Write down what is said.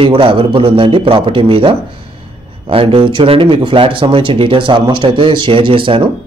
కూడా అవైలబుల్ ఉందండి ప్రాపర్టీ మీద. అండ్ చూడండి, మీకు ఫ్లాట్కి సంబంధించిన డీటెయిల్స్ ఆల్మోస్ట్ అయితే షేర్ చేశాను.